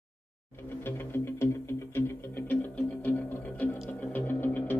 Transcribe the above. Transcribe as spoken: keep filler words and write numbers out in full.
(no speech)